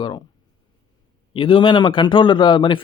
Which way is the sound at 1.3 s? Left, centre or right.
Left.